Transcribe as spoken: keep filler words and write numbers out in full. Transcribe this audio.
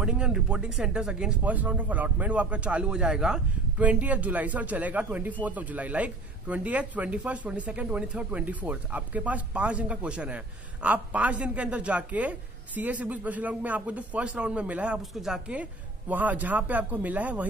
And reporting centers against first round of allotment वो आपका चालू हो जाएगा ट्वेंटी जुलाई से और चलेगा twenty fourth of July, like twenty twenty first, twenty second, twenty third, twenty fourth. आपके पास पांच दिन का क्वेश्चन है। आप पांच दिन के अंदर जाके C S C B special round में आपको जो फर्स्ट राउंड में मिला है आप उसको जाके वहां जहां पे आपको मिला है वहीं।